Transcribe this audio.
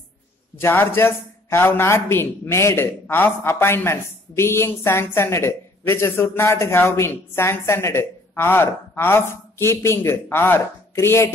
Charges have not been made of appointments being sanctioned which should not have been sanctioned, or of keeping or creating.